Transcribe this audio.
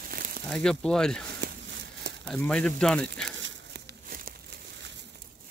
I got blood. I might have done it.